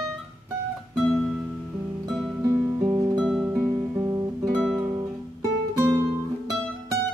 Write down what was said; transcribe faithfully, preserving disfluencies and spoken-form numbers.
(no speech)